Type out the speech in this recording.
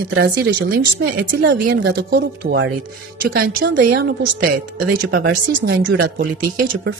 Një trazirë e qëllimshme e cila vjen nga të korruptuarit, që kanë qenë dhe janë në pushtet dhe që pavarësisht nga ngjyrat politike që.